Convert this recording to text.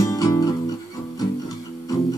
(no speech)